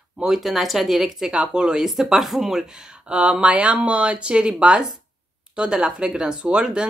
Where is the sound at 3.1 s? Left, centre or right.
Right.